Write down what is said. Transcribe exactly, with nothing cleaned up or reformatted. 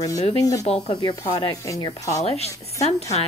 Removing the bulk of your product and your polish. Sometimes